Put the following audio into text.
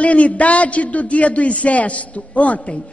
Solenidade do Dia do Exército, ontem.